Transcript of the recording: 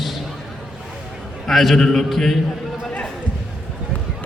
আয়োজনের লক্ষ্যে।